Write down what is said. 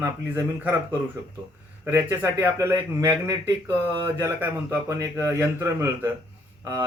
आपली जमीन खराब करू शकतो. तर याच्यासाठी आपल्याला एक मॅग्नेटिक, ज्याला काय म्हणतो आपण, एक यंत्र मिळतं.